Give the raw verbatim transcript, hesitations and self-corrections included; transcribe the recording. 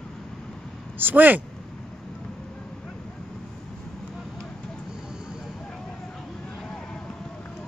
Swing.